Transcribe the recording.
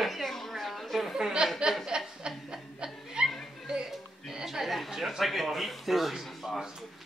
You're gross. Try that one. It's like a deep tissue massage.